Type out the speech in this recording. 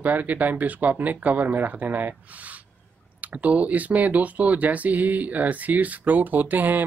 दोपहर के टाइम पे इसको आपने कवर में रख देना है। तो इसमें दोस्तों जैसे ही सीड्स स्प्राउट होते हैं।